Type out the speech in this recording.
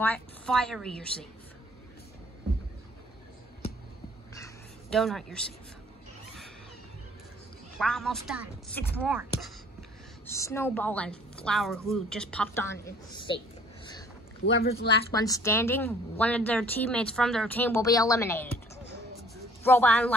Fiery, you're safe. Donut, you're safe. We're almost done. 6 more. Snowball and Flower, who just popped on, is safe. Whoever's the last one standing, one of their teammates from their team will be eliminated. Robot and